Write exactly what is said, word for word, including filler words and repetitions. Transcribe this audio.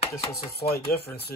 Just with some slight differences.